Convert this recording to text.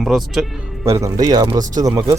Armrest വരുന്നുണ്ട്. ഈ armrest നമുക്ക്